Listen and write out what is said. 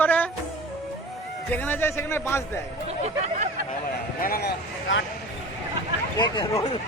করে যেখানে যায় সেখানে বাঁশ দেয়। না না না, কাট।